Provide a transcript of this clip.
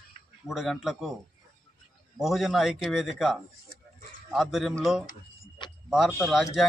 3 గంటలకు బహుజన ఐక్యవేదిక ఆధ్వర్యంలో భారత రాజ్యాంగ.